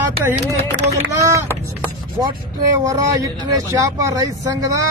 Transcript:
ಮಾತ ಹಿಂದೆ ತಗೋದಿಲ್ಲ. ಕೊಟ್ರೆ ವರ, ಇಟ್ರೆ ಶಾಪ ರೈತ ಸಂಘದ.